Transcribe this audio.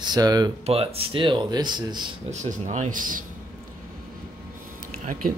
So, but still, this is nice.